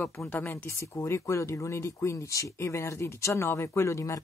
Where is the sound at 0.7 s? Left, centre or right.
Left.